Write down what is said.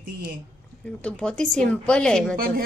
है। तो बहुत ही सिंपल है। सिंपल है।